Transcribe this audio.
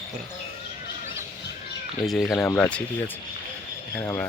এই যে এখানে আমরা আছি, ঠিক আছে, এখানে আমরা।